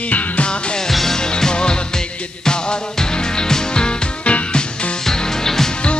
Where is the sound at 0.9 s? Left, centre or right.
Centre.